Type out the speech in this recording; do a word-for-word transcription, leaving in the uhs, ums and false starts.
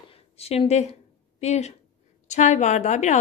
Şimdi bir çay bardağı biraz.